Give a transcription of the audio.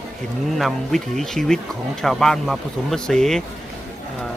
เห็นนำวิถีชีวิตของชาวบ้านมาผสมผสาน